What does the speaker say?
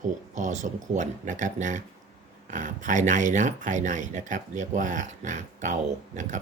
ผุพอสมควรนะครับนะ ภายในนะภายในนะครับเรียกว่านะเก่านะครับ